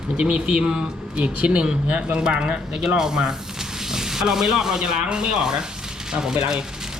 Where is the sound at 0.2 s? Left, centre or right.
Right; by 4.8 s centre.